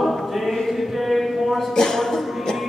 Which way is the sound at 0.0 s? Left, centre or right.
Centre.